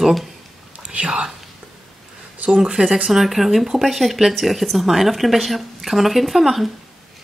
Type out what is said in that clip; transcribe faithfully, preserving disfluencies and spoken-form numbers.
So, ja, so ungefähr sechshundert Kalorien pro Becher. Ich blende sie euch jetzt nochmal ein auf den Becher. Kann man auf jeden Fall machen.